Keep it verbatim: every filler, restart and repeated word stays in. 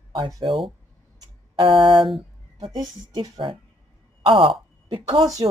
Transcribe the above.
I feel. Um, but this is different. Ah, because you're